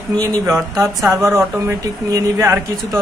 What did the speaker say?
নিয়ে নিবে, অর্থাৎ সার্ভার অটোমেটিক নিয়ে নিবে। আর কিছু।